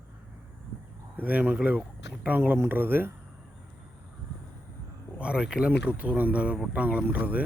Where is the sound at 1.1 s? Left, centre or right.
Right.